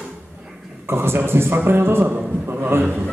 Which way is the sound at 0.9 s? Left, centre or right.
Right.